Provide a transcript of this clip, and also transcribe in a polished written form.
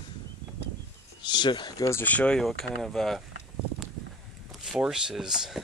Goes to show you what kind of forces